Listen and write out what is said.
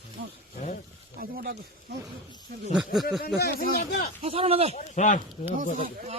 Sir.